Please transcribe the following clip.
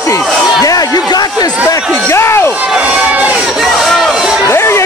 Yeah, you got this, Becky. Go! There you